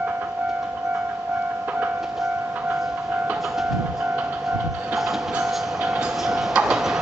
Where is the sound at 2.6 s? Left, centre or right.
Centre.